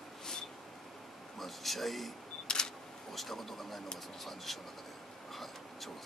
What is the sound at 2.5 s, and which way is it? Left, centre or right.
Single-lens reflex camera, centre.